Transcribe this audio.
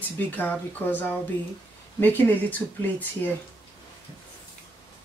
Bigger because I'll be making a little plate here.